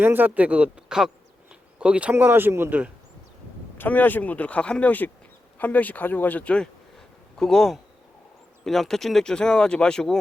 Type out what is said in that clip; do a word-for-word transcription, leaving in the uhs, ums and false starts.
행사 때 그 각 거기 참관하신 분들, 참여하신 분들 각 한 병씩 한 병씩 가지고 가셨죠? 그거 그냥 대충대충 생각하지 마시고.